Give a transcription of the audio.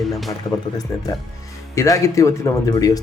ಮಾಡ್ತಾ ಬರ್ತದೆ ಸ್ನೇಹಿತರೆ. ಇದಾಗಿತ್ತು ಇವತ್ತಿನ ಒಂದು ವಿಡಿಯೋ.